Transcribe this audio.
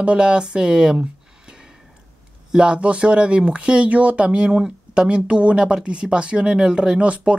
Las 12 horas de Mugello, también tuvo una participación en el Renault Sport.